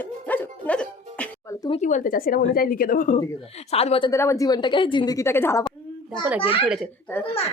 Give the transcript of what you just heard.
নাচো, নাচো। বলো, তুমি কি বলতে চাও সেটা অনুযায়ী লিখে দেবো। 7 বছর ধরে আমার জীবনটাকে, জিন্দিগিটাকে ঝাড়া। দেখো না, গেট ধরেছে।